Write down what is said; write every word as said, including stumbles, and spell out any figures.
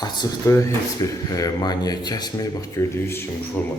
Açıqdır, heç bir e, maneə kəsmir. Bax, gördüyünüz kimi bu formada.